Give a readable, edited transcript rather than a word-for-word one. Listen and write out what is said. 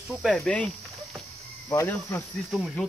Super bem. Valeu, Francisco, tamo junto.